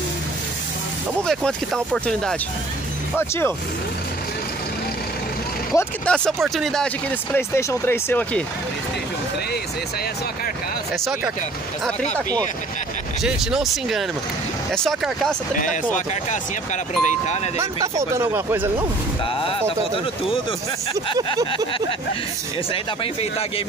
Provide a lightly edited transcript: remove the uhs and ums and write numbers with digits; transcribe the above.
Vamos ver quanto que tá a oportunidade. Ô tio, quanto que tá essa oportunidade aqui nesse PlayStation 3 seu aqui? PlayStation 3? Esse aí é só a carcaça. É só a carcaça. Ah, 30 conto. Gente, não se engane, mano. É só a carcaça, 30 conto. É só a carcassinha pro cara aproveitar, né? Mas não tá faltando alguma coisa ali, não? Tá faltando tudo. Esse aí dá pra enfeitar game.